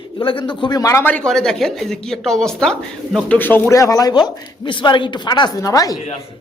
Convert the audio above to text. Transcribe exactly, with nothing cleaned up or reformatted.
এগুলো কিন্তু খুবই মারামারি করে। দেখেন এই যে কি একটা অবস্থা, নকটক সব উড়ে ফেলাইবো। মিসমারে কি একটু ফাটা আছে না ভাই? জি, আছে।